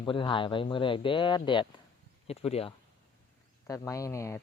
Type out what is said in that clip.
บ่ได้ถ่ายไว้มื้อแรกแดดแดด เฮ็ดผู้เดียว ตัดไม้แหน่